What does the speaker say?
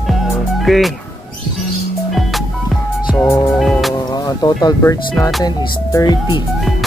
Okay. So, ang total birds natin is 30.